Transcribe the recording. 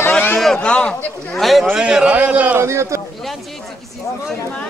Да. Ајде, ајде, ранијата. Илјанче, ќе се измориме.